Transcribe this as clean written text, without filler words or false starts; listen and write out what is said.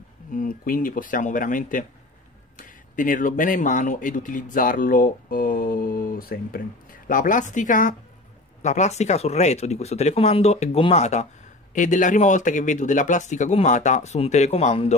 Quindi possiamo veramente tenerlo bene in mano ed utilizzarlo sempre. La plastica sul retro di questo telecomando è gommata ed è la prima volta che vedo della plastica gommata su un telecomando.